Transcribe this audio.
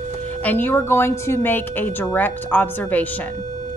And you are going to make a direct observation.